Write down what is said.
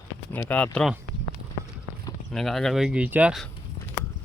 ને એક આ ત્રણ, ને એક આગળ વહી ગઈ ચાર.